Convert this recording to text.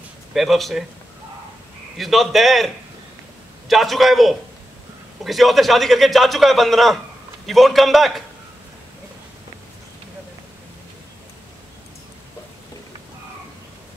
वैभव से। He's not there. जा चुका है वो किसी और से शादी करके जा चुका है वंदना। He won't come back.